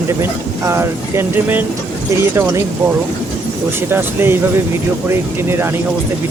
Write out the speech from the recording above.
Cantonment. আর cantonment এরিয়াটা অনেক বড়, তো সেটা আসলে এইভাবে ভিডিও করে ট্রেনের রানিং অবস্থায়।